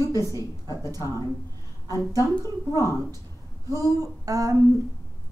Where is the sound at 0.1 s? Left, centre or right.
Right.